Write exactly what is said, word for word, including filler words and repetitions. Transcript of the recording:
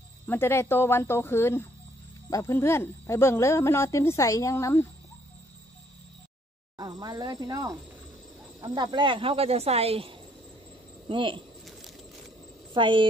มันจะได้โตวันโตคืน แบบเพื่อนๆไปเบิ่งเลยว่าแม่น้องไอติมใส่ยังน้ำ อ่ามาเลยพี่น้อง อันดับแรกเขาก็จะใส่ นี่ ใส่